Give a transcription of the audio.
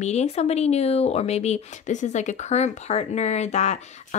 Meeting somebody new, or maybe this is like a current partner that